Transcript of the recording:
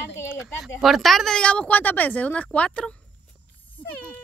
Por tarde, digamos, ¿cuántas veces? ¿Unas 4? Sí.